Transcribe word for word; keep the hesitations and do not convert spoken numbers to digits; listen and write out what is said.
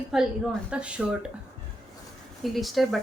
Simple ಇರುವಂಥ shirt. ಇಲ್ಲಿ ಇಷ್ಟೇ.